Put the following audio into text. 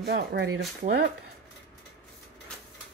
About ready to flip.